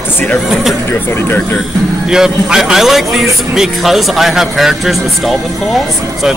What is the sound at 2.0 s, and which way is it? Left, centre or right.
A man's voice, centre.